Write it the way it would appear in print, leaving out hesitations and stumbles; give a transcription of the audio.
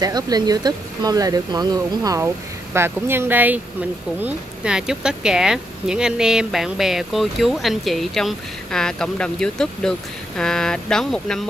Sẽ up lên YouTube, mong là được mọi người ủng hộ. Và cũng nhân đây mình cũng chúc tất cả những anh em, bạn bè, cô chú, anh chị trong cộng đồng YouTube được đón một năm.